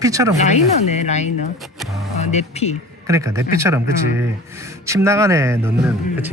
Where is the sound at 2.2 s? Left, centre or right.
Centre.